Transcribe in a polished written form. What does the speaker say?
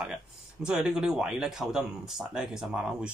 嘅。咁所以呢嗰啲位咧扣得唔實咧，其實慢慢會。